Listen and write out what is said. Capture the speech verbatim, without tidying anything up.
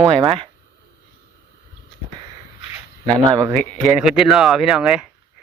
เห็นไหม หลานน้อยบ่เห็นคุณจิตรอพี่น้องเอ้ย.